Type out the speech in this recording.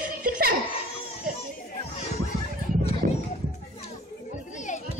Sixer.